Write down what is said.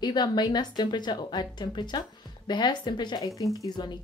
Either minus temperature or add temperature. The highest temperature I think is